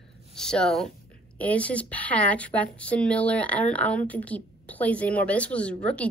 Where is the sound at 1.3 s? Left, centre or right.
Centre.